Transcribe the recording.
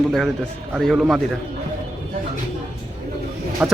দেখা যাইতেছে। আর এই হলো মাদিরা। আচ্ছা।